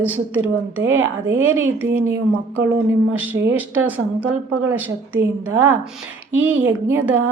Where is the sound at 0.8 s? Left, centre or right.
Right.